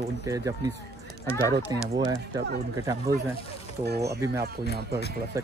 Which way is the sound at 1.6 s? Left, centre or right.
Centre.